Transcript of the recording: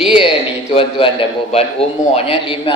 Dia ni tuan-tuan dan puan, umurnya